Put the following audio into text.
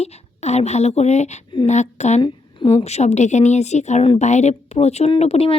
আর ভালো করে নাক কান মুখ সব ঢেকে নিয়েছি, কারণ বাইরে প্রচণ্ড পরিমাণ।